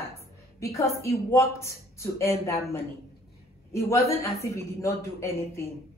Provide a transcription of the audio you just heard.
Because he worked to earn that money. It wasn't as if he did not do anything.